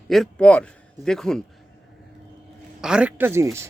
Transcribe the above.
এরপর দেখুন আরেকটা জিনিস।